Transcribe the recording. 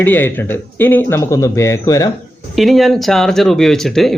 Ready ആയിട്ടുണ്ട്. ഇനി നമുക്കൊന്ന് ബാക്ക് വരാം. ഇനി ഞാൻ ചാർജർ ഉപയോഗിച്ചിട്ട്